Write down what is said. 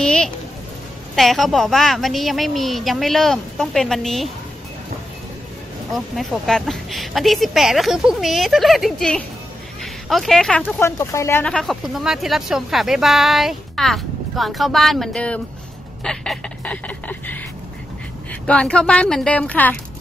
นี้ แต่เขาบอกว่าวันนี้ยังไม่มียังไม่เริ่มต้องเป็นวันนี้ โอ้ไม่โฟกัส วันที่ 18 ก็คือพรุ่งนี้ทุเรศจริงๆ โอเคค่ะ ทุกคนกบไปแล้วนะคะ ขอบคุณมากๆที่รับชมค่ะ บ๊ายบายค่ะก่อนเข้าบ้านเหมือนเดิม ก่อนเข้าบ้านเหมือนเดิมค่ะ